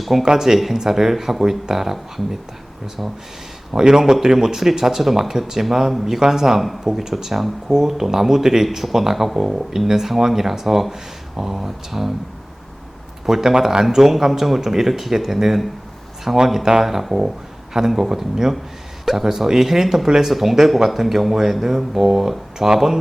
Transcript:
직권까지 행사를 하고 있다라고 합니다. 그래서 이런 것들이 뭐 출입 자체도 막혔지만 미관상 보기 좋지 않고 또 나무들이 죽어나가고 있는 상황이라서 참 볼 때마다 안 좋은 감정을 좀 일으키게 되는 상황이다라고 하는 거거든요. 자, 그래서 이 해링턴 플레이스 동대구 같은 경우에는 뭐 조합원